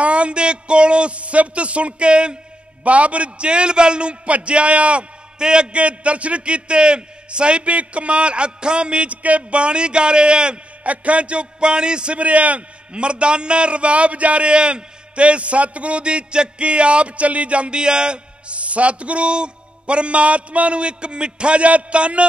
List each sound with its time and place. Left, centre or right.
0.0 s a man's voice: right
2.8 s a man's voice: right
5.4 s a man's voice: right
5.8 s a man's voice: right
10.8 s a man's voice: right
12.2 s a man's voice: right